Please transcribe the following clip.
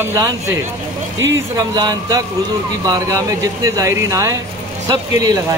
रमज़ान से 30 रमज़ान तक हुजूर की बारगाह में जितने ज़ायरीन आए सबके लिए लगाए।